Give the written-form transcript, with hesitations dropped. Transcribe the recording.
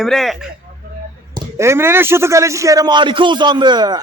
Emre. Emre'nin şutu kaleci Kerem harika uzandı.